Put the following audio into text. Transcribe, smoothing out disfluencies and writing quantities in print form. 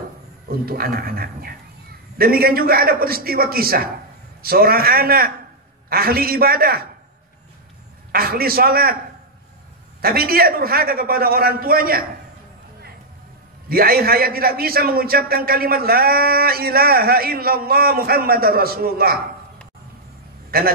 untuk anak-anaknya. Demikian juga ada peristiwa kisah seorang anak ahli ibadah, ahli salat, tapi dia durhaka kepada orang tuanya. Di akhir hayat tidak bisa mengucapkan kalimat la ilaha illallah Muhammadar Rasulullah. Karena